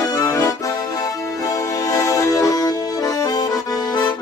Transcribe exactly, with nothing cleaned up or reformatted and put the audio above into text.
(no speech)